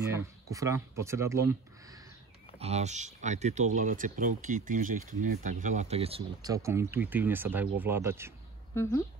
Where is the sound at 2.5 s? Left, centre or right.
Right.